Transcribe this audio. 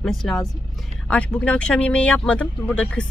Lazım. Artık bugün akşam yemeği yapmadım. Burada kız.